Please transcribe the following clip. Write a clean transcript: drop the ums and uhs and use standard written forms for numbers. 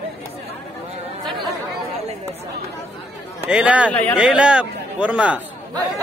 ஏயில ஏயில பொறுமா.